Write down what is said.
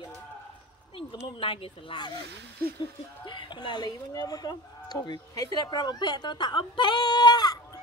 នេះក៏មុំណាគេស្រឡាញ់ណាលីមកងើបមកកូនហើយត្រាប់ប្រាប់អំភៈទៅថាអំភៈ។